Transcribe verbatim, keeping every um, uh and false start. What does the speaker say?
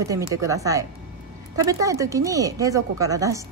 べてみてください。食べたい時に冷蔵庫から出し